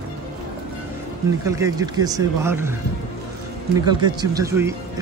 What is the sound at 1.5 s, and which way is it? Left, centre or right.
Speech, centre.